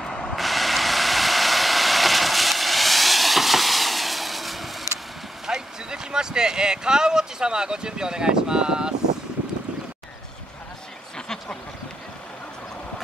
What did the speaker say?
はい、続きまして、カーウォッチ様ご準備お願いします。